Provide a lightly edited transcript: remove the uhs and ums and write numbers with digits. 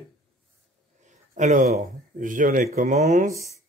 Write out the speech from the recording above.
Alors, violet commence.